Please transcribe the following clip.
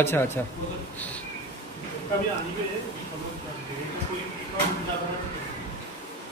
ଆଚ୍ଛା, ଆଚ୍ଛା। ବି ଆଣିବେ।